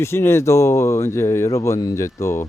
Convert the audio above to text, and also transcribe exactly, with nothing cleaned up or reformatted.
시내도 이제 여러 번 이제 또.